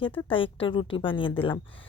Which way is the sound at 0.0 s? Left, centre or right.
Left.